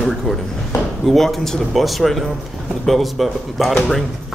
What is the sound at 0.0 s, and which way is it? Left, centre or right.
Speech, centre.